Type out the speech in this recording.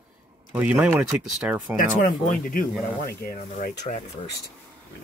Well, you might want to take the styrofoam out. That's what I'm going to do, but I want to get it on the right track first.